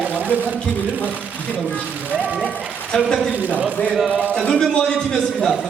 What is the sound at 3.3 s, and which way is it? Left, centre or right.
Speech, right.